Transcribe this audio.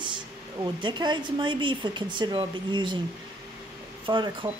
Or decades maybe, if we consider I've been using photocopy.